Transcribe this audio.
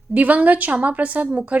दिवंगत श्यामाप्रसाद Mukherjee.